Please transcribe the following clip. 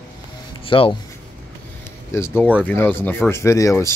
So this door, if you notice in the first video, is